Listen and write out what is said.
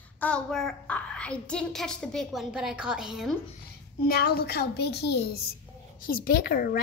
Where I didn't catch the big one, but I caught him. Now look how big he is. He's bigger, right?